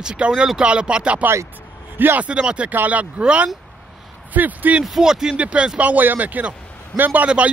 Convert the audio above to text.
Chicken, when you look all up at top height, you see them a take all a grand, 15, 14, depends on what you make, you know. Remember, I never